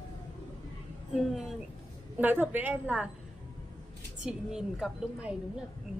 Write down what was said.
Nói thật với em là chị nhìn cặp lông mày đúng là.